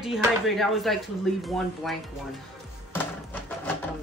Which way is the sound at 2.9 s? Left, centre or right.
Centre.